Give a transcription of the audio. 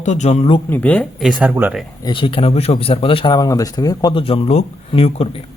কতজন লোক নিবে এই সার্কুলারে, এই শিক্ষানবিশ অফিসার পদে সারা বাংলাদেশ থেকে কতজন লোক নিয়োগ করবে।